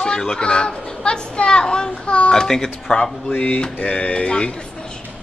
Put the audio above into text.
That you're looking at. What's that one called? I think it's probably a